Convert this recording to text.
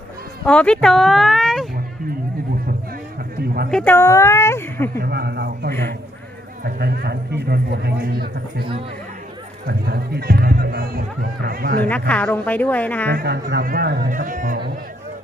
โอ้พี่ตุ้ย บวชที่อุโบสถครับที่วัด พี่ตุ้ย แต่ว่าเราก็ยัง ใช้สถานที่ดอนบวชแห่งนี้นะครับเป็น สถานที่ที่เราจะมาบวงสรวงกราบไหว้ มีนักข่าวลงไปด้วยนะคะ ในการกราบไหว้นะครับของ